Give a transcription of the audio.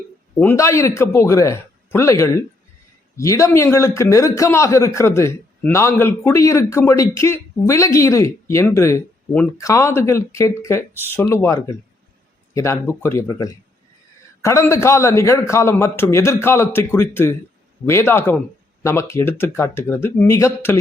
உண்டாயிருக்க போகிற பிள்ளைகள், இடம் எங்களுக்கு நெருக்கமாக இருக்கிறது, நாங்கள் குடியிருக்கும்படிக்கு விலகியிரு என்று உன் காதுகள் கேட்க சொல்லுவார்கள். என் அன்புக்குரியவர்களே, கடந்த கால, நிகழ்காலம் மற்றும் எதிர்காலத்தை குறித்து வேதாகமம் நமக்கு எடுத்து காட்டுகிறது மிக.